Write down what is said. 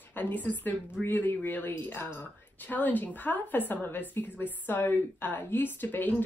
And this is the really, really challenging part for some of us, because we're so used to being